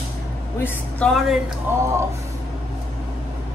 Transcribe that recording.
We started off.